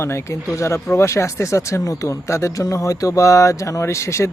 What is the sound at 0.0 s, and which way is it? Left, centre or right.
Speech, left.